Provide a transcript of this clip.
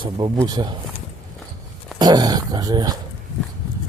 Бабуся каже, я.